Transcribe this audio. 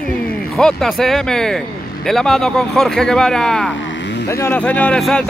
JCM, de la mano con Jorge Guevara. Señoras, señores, salta.